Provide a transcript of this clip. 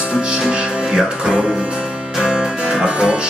Стучишь и откроют окошко.